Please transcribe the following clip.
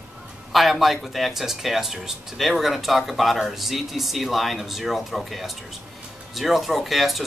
Hi, I'm Mike with Access Casters. Today we're going to talk about our ZTC line of zero throw casters. Zero throw casters